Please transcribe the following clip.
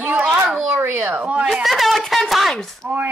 You are Wario. You said that like 10 times.